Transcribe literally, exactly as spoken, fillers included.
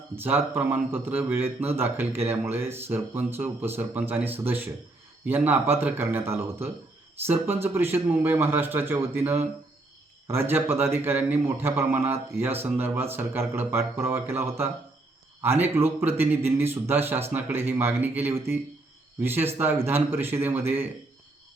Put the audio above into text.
जात प्रमाणपत्र वेळेत न दाखल केल्यामुळे सरपंच, उपसरपंच आणि सदस्य यांना अपात्र करण्यात आलं होतं. सरपंच परिषद मुंबई महाराष्ट्राच्या वतीनं राज्य पदाधिकाऱ्यांनी मोठ्या प्रमाणात या संदर्भात सरकारकडे पाठपुरावा केला होता. अनेक लोकप्रतिनिधींनी सुद्धा शासनाकडे ही मागणी केली होती. विशेषतः विधान परिषदेमध्ये.